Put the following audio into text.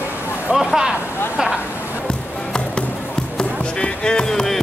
Steh.